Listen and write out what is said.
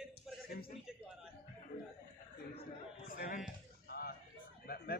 Same same. 7. मैं।